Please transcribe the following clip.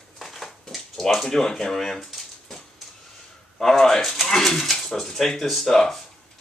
So watch me doing it, cameraman. Alright, supposed to take this stuff.